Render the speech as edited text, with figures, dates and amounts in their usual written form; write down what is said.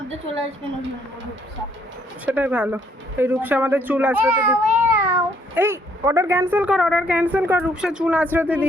চলে আসবে। সেটাই ভালো। এই রূপসা আমাদের চুল আঁচড়াতে এই অর্ডার ক্যান্সেল কর, অর্ডার ক্যান্সেল কর, রূপসা চুল আঁচড়াতে।